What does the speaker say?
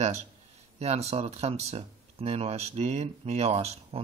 يعني صارت 5 22 110. هون.